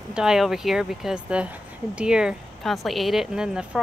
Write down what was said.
Die over here because the deer constantly ate it, and then the